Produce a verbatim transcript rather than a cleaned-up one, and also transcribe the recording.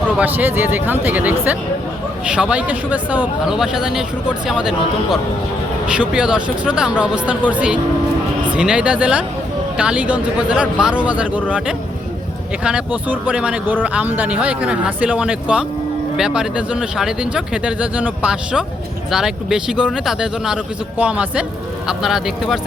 প্রবাসে যে যেখান থেকে দেখছেন সবাইকে শুভেচ্ছা ও ভালোবাসা জানিয়ে শুরু করছি আমাদের নতুন পর্ব। সুপ্রিয় দর্শক শ্রোতা, আমরা অবস্থান করছি ঝিনাইদহ জেলার কালীগঞ্জ উপজেলার বারো বাজার গরুর হাটে। এখানে প্রচুর পরিমাণে গরুর আমদানি হয়। এখানে হাসিলও অনেক কম, ব্যাপারীদের জন্য সাড়ে তিনশো, খেতেরদের জন্য পাঁচশো। যারা একটু বেশি গরু নেয় তাদের জন্য আরও কিছু কম আছে। আপনারা দেখতে পাচ্ছেন।